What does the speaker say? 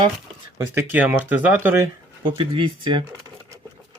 Ось такі амортизатори по підвісці.